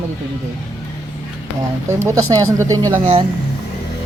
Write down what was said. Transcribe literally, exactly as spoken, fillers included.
Dito, dito. Ayan. Ito yung butas na yan, sundutin nyo lang yan.